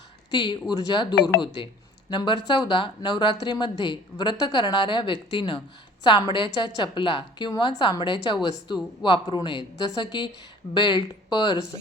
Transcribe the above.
ती ऊर्जा दूर होते. नंबर 14, नवरात्रीमध्ये व्रत करणाऱ्या व्यक्तीनं चामड्याच्या चपला किंवा चामड्याच्या वस्तू वापरू नयेत, जसं की बेल्ट, पर्स.